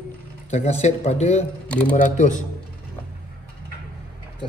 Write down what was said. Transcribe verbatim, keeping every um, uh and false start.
Kita akan set pada lima ratus. Kita